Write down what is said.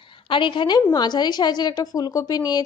আর এখানে মাঝারি সাইজের একটা ফুলকপি নিয়ে।